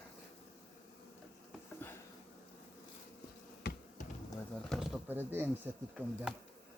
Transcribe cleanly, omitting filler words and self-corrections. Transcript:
Давай зараз просто передивимося, тільки будемо.